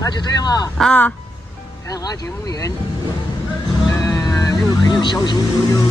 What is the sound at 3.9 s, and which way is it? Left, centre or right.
Music, centre.